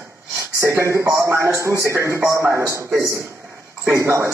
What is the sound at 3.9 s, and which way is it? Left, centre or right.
Speech, right.